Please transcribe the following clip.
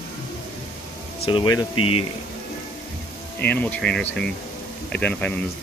So the way that the animal trainers can identify them is